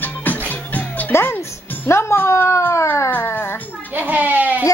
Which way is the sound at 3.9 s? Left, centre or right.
Right.